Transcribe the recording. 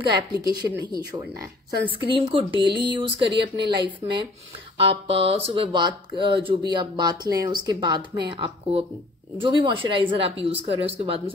का एप्लीकेशन नहीं छोड़ना है। सनस्क्रीन को डेली यूज करिए अपने लाइफ में। आप सुबह बात जो भी आप बात लें उसके बाद में आपको जो भी मॉइस्चराइजर आप यूज कर रहे हैं उसके बाद में।